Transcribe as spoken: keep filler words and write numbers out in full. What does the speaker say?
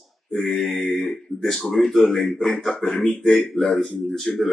Eh, el descubrimiento de la imprenta permite la diseminación de la